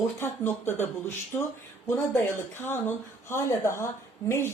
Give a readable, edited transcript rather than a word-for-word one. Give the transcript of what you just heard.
Ortak noktada buluştu. Buna dayalı kanun hala daha meclis.